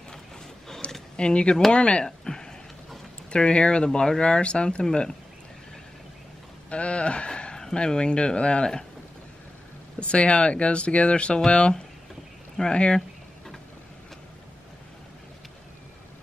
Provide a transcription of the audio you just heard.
And you could warm it through here with a blow dryer or something, but maybe we can do it without it. Let's see how it goes together so well right here.